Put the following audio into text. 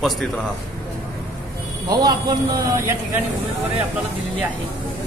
उपस्थित रहा. भाऊ, आपण या ठिकाणी उमेदवारी आपल्याला दिलेली आहे.